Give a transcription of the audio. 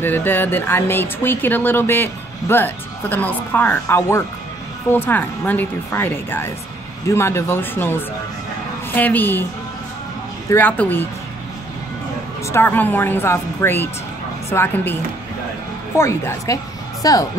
Then I may tweak it a little bit, but for the most part, I work full time, Monday through Friday, guys. Do my devotionals heavy throughout the week. Start my mornings off great so I can be for you guys, okay? So